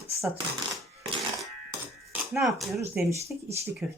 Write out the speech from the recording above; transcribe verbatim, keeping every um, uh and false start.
Islatıyoruz. Ne yapıyoruz demiştik? İçli köfte.